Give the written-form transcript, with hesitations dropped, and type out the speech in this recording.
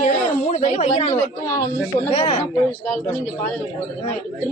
3 பேரும் வைக்கிறாங்க. வெட்டுவான் சொன்னதுக்கு போலீஸ் கால் பண்ணி இங்க பாதுகாப்பு போடுறது. நைட்டு.